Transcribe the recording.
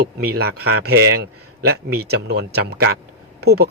มีราคาแพง และมีจำนวนจำกัด ผู้ประ